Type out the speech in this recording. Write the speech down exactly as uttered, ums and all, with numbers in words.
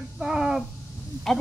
तो।